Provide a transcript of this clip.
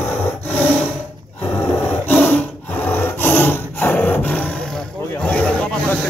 हो गया, हो गया।